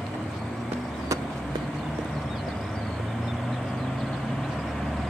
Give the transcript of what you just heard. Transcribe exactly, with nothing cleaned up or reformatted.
(no speech)